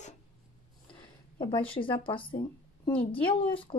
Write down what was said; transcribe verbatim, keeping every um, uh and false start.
Я большие запасы не делаю.